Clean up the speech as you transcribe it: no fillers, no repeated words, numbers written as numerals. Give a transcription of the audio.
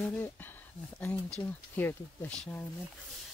It? That's Angel. Here, the Sherman.